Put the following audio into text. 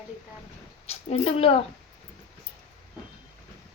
ఎంటుకలు.